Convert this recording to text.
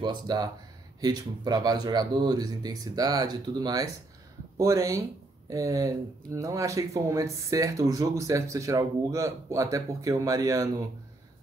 Gosta de dar ritmo para vários jogadores, intensidade e tudo mais. Porém, não achei que foi o momento certo, o jogo certo para você tirar o Guga, até porque o Mariano.